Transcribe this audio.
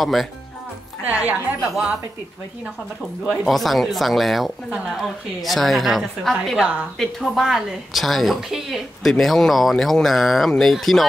อบไหม แต่อยากให้แบบว่าไปติดไว้ที่นครปฐมด้วย อ๋อสั่งแล้ว สั่งแล้วโอเค ใช่ครับ น่าจะเซอร์ไพรส์กว่า ติดทั่วบ้านเลย ใช่ ทุกที่ ติดในห้องนอนในห้องน้ำในที่นอน